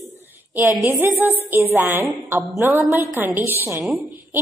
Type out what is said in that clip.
A disease is an abnormal condition.